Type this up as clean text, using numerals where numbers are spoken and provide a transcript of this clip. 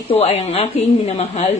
Ito ay ang aking minamahal.